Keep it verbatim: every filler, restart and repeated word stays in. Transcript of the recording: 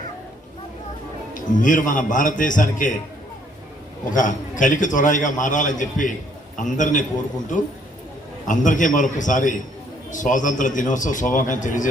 మీరు మన భారతదేశానికే ఒక కలికి తొరాయిగా మారాలని చెప్పి అందరినీ కోరుకుంటూ, అందరికీ మరొకసారి స్వాతంత్ర దినోత్సవ శుభాకాంక్షలు తెలియజేస్తూ.